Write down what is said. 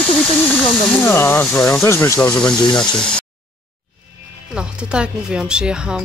To mi to nie wygląda. No, słuchaj, on też myślał, że będzie inaczej. No, to tak jak mówiłam, przyjechałam.